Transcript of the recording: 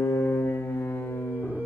(no speech)